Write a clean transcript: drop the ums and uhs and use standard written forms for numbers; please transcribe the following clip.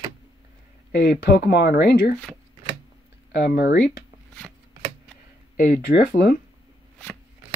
A Pokemon Ranger, a Mareep, a Drifloon,